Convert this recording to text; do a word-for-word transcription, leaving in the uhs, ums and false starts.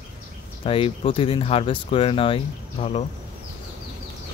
তাই প্রতিদিন হারভেস্ট করে নেওয়াই ভালো।